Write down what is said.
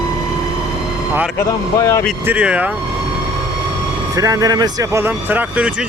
Arkadan bayağı bittiriyor ya. Fren denemesi yapalım. Traktör 3.